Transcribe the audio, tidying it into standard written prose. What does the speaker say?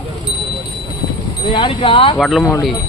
Vadlamudi.